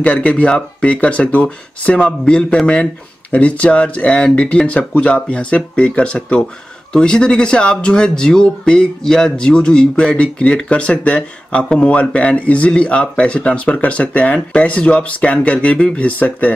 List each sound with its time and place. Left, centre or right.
0.0 s speech: left
2.0 s speech: centre